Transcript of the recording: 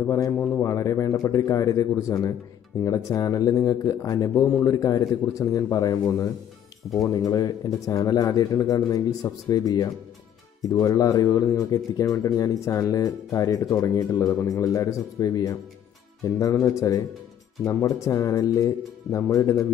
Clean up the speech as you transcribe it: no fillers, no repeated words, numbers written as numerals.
പറയാൻ പോകുന്നത് വളരെ വേണ്ടപ്പെട്ടൊരു കാര്യത്തെക്കുറിച്ചാണ്. നിങ്ങളുടെ ചാനലിൽ നിങ്ങൾക്ക് അനുഭവമുള്ളൊരു കാര്യത്തെക്കുറിച്ചാണ് ഞാൻ പറയാൻ പോകുന്നത്. അപ്പോൾ നിങ്ങൾ എന്റെ ചാനൽ ആദ്യമായിട്ടാണ് കാണുന്നതെങ്കിൽ സബ്സ്ക്രൈബ് ചെയ്യുക. ഇതുപോലുള്ള അറിവുകൾ നിങ്ങൾക്ക് എത്തിക്കാൻ വേണ്ടിയിട്ടാണ് ഞാൻ ഈ ചാനൽ കാര്യമായിട്ട് തുടങ്ങിയിട്ടുള്ളത്. അപ്പോൾ നിങ്ങളെല്ലാവരും സബ്സ്ക്രൈബ് ചെയ്യുക. എന്താണെന്ന് വെച്ചാൽ നമ്മുടെ ചാനലിൽ നമ്മളിടുന്ന